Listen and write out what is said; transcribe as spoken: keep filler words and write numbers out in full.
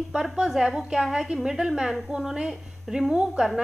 Purpose है वो क्या है कि मिडल मैन को उन्होंने रिमूव करना।